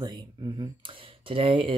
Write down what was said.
Today